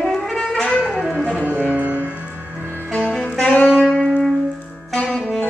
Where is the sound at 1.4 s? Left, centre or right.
Right.